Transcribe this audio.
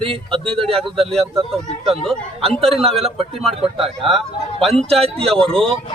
15 ಅಡಿ ಅಗಲದಲ್ಲಿ ಅಂತ ಒಂದು ಇಟ್ಕೊಂಡು ಅಂತರಿಗೆ ನಾವೆಲ್ಲ ಪಟ್ಟಿ ಮಾಡಿಕೊಟ್ಟಾಗ ಪಂಚಾಯತಿಯವರು.